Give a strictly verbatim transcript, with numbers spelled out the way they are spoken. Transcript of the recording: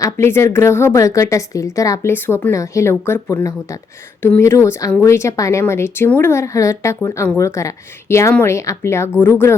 आपले जर ग्रह बळकट असतील तर आपले स्वप्न हे लवकर पूर्ण होतात. तुम्ही रोज आंघोळीच्या पाण्यामध्ये चिमूटभर हळद टाकून आंघोळ करा. यामुळे आपल्या गुरुग्रह.